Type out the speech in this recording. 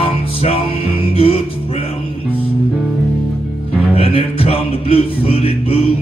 Some good friends, and here come the blue-footed.